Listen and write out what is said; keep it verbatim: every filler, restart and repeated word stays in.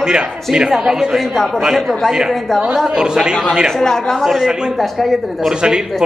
Sí, Mira, mira, mira, calle treinta, por vale, cierto, calle mira, treinta, ahora. Por salir, mira. La Cámara de Cuentas, calle treinta. Por salir,